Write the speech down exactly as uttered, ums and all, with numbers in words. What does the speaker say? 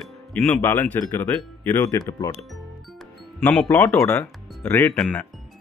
இன்னும் பேலன்ஸ் இருக்கிறது இருபத்தி எட்டு பிளாட். நம்ம பிளாட்டோட ரேட் என்ன?